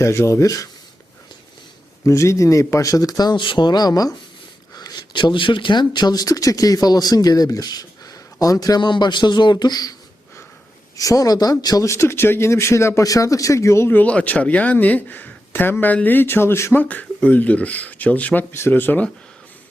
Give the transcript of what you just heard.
İhtiyacı olabilir. Müziği dinleyip başladıktan sonra ama çalışırken çalıştıkça keyif alasın gelebilir. Antrenman başta zordur. Sonradan çalıştıkça, yeni bir şeyler başardıkça yol yolu açar. Yani tembelliği çalışmak öldürür. Çalışmak bir süre sonra.